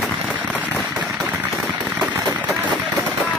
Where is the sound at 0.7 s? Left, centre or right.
Centre.